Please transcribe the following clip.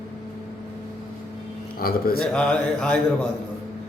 ఆంధ్రప్రదేశ్. హైదరాబాద్లో.